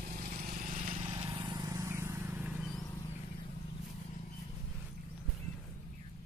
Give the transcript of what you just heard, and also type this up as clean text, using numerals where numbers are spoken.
(no speech)